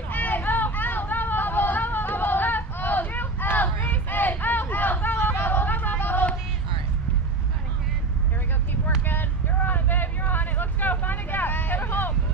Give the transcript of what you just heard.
A L L L F O U L B A L L L L. All right. Here we go. Keep working. You're on it, babe. You're on it. Let's go. Find a gap. Get it home.